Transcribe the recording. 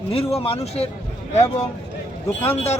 নিরীহ মানুষের এবং দোকানদার।